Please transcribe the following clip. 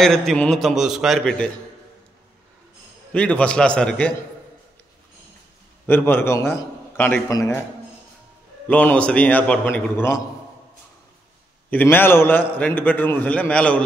1350 square feet வீடு first கிளாஸாக இருக்குது. விருப்பம் இருக்கவங்க கான்டாக்ட் பண்ணுங்கள். லோன் வசதியும் ஏற்பாடு பண்ணி கொடுக்குறோம். இது மேலே உள்ள 2 பெட்ரூம் இல்லை, மேலே உள்ள.